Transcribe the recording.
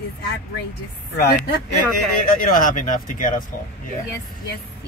Is outrageous. Right. It'll have enough to get us home. Yeah. Yes.